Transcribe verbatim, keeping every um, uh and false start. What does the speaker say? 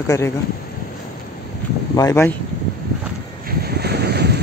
करेगा। Bye bye.